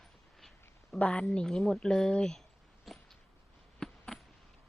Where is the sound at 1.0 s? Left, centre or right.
Centre.